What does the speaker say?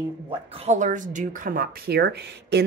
What colors do come up here in